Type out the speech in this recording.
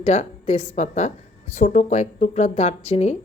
তেজপাতা, ছোট কয়েক টুকরা দারচিনি।